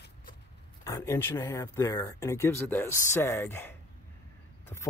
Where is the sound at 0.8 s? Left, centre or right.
Centre.